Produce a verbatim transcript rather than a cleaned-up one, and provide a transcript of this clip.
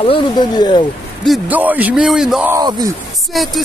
Falando, Daniel, de dois mil e nove, cento e